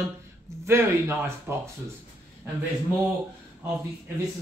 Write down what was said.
Very nice boxes. And there's more of the, this is.